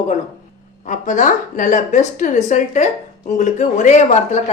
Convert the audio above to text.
போகணும். அப்போ தான் நல்ல பெஸ்ட்டு ரிசல்ட்டு உங்களுக்கு ஒரே வாரத்தில்.